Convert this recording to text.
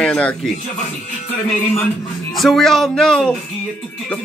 Anarchy. So we all know the